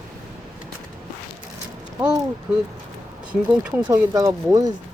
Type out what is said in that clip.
어우, 그 진공청소기에다가 뭔.